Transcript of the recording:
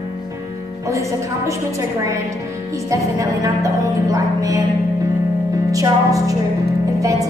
While his accomplishments are grand, he's definitely not the only black man. Charles Drew invented